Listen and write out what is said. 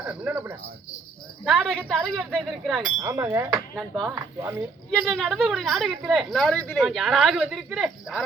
என்ன பண்ண? நாடகத்தை அரங்கேற்றம் செய்திருக்கிறாங்க. ஆமாங்க. நண்பா. சுவாமி. என்ன நடந்து கூடிய நாடகத்திலே நாடகத்திலே நான் யாராக வந்திருக்கிறேன்?